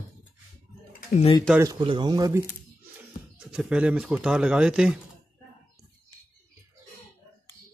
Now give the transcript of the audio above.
नई तार इसको लगाऊंगा अभी। सबसे पहले हम इसको तार लगा देते हैं।